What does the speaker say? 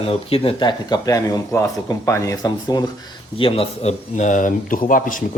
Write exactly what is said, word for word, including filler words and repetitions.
Необхідне техніка преміум класу компанії Samsung. Є в нас е, е, духова піч,